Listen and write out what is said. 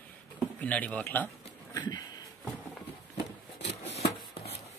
பின்னாடி பார்க்கலாம்.